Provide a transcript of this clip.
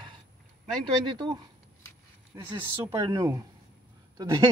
922. This is super new. Today.